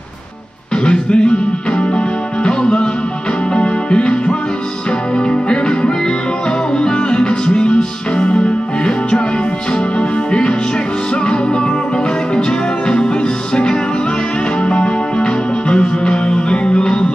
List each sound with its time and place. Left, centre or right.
0.8 s music: left
9.9 s music: left
14.6 s music: left